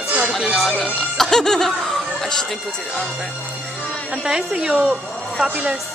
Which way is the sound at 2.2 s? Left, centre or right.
Centre.